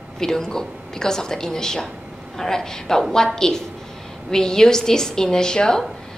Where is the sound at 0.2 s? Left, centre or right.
Centre.